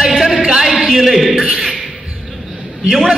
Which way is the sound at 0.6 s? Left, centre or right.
Centre.